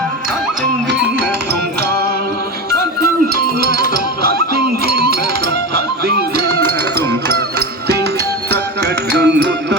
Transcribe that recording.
தத்திங்கிண்ணதும் தத்திங்கிண்ணதும் தத்திங்கிண்ணதும் தத்திங்கிண்ணதும் தத்திங் தக்கஜொன்னு.